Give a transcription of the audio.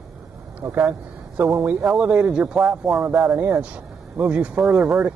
Okay? So when we elevated your platform about an inch, moves you further vertically.